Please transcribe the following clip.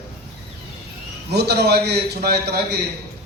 ನೂತನವಾಗಿ ಚುನಾಯಿತರಾಗಿ.